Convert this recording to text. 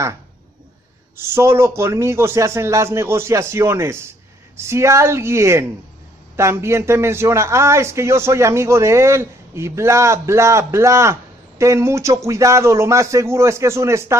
Solo conmigo se hacen las negociaciones. Si alguien también te menciona, ah, es que yo soy amigo de él y bla, bla, bla, ten mucho cuidado, lo más seguro es que es un